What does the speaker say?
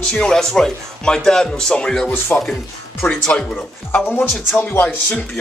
That's right. My dad knew somebody that was fucking pretty tight with him. I want you to tell me why he shouldn't be.